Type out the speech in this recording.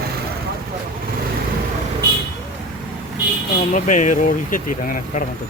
നമ്മൾ മെയിൻ റോഡിലേക്ക് എത്തിയിട്ട് അങ്ങനെ കടന്നിട്ട്.